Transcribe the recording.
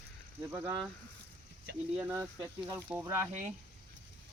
हे बघा, Indian spectacled cobra आहे.